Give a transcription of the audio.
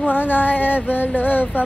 One I ever love.